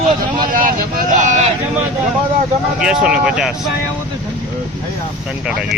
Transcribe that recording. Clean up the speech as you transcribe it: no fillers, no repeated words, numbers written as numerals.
1150 કંટાળા.